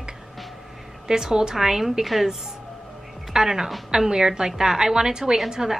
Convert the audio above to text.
This whole time because I don't know, I'm weird like that. I wanted to wait until the